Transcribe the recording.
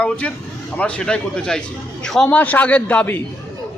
উচিত, আমরা সেটাই করতে চাইছি। 6 মাস আগের দাবি।